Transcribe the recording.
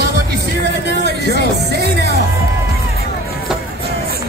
What you see right now, it is insane now.